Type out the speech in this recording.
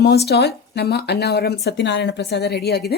Almost all ನಮ್ಮ ಅನ್ನಾವರಂ ಸತ್ಯನಾರಾಯಣ ಪ್ರಸಾದ ready ಆಗಿದೆ.